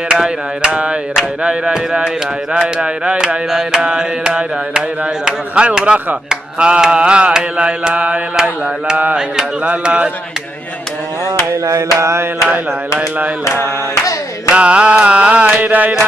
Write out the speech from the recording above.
Rai rai rai rai rai rai rai rai rai rai rai rai rai rai rai rai rai rai Chaim Bracha. Hai lai lai lai lai lai lai lai lai lai lai lai lai lai lai lai.